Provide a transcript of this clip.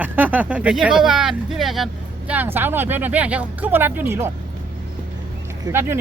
แต่ยี่เขาว่าที่แรกกันจ้างสาวน้อยเพชรบ้านแพงคือบ่รัดอยู่นี่โลด รัดอยู่